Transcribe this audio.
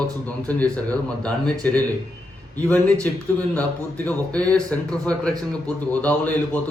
బాక్సులు ధ్వంసం చేశారు కదా, మరి దాని మీద చర్యలు. ఇవన్నీ చెప్తూ మీద పూర్తిగా ఒకే సెంటర్ ఆఫ్ అట్రాక్షన్గా పూర్తిగా ఉదావలో వెళ్ళిపోతూ.